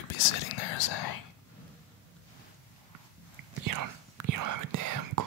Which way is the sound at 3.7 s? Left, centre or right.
Right.